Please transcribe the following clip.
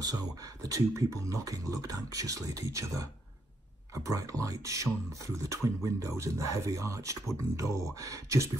So, the two people knocking looked anxiously at each other. A bright light shone through the twin windows in the heavy arched wooden door just before.